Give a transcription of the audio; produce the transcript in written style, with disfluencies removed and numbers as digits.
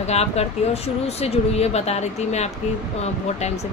लगाव करती है और शुरू से जुड़ी हुई है, बता रही थी मैं आपकी बहुत टाइम से।